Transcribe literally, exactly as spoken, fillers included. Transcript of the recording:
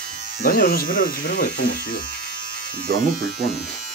Да не, уже забирай, забирай полностью. Да ну прикольно.